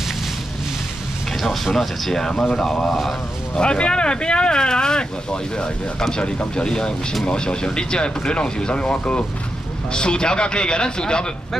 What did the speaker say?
其实我孙仔食食啊，莫阁留啊。来边来边来来。大伊要来，伊要来，感谢你，感谢你，啊有心共我烧烧。你这个莲蓉是有啥物碗糕？薯条较客气，咱薯条。